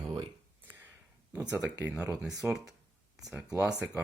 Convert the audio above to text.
Ну, це такий народний сорт, це класика.